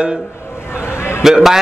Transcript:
វាបា